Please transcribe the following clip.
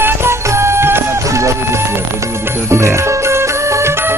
কিভাবে।